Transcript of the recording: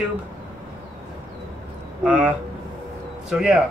So yeah,